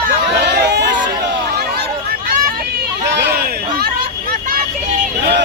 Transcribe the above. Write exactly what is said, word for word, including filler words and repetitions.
Bharat মাতা কি।